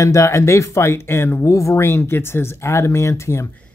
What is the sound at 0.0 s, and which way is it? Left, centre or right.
Speech, left.